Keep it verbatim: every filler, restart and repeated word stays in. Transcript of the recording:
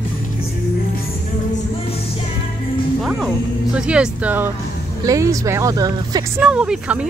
Wow. So here is the place where all the fake snow will be coming.